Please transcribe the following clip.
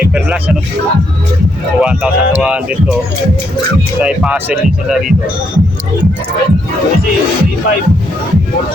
Fiberglass, ano? 1,200 to. Sa puzzle din sila rito. Kasi 3.5.